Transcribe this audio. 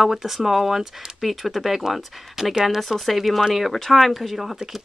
With the small ones, beach with the big ones. And again, this will save you money over time because you don't have to keep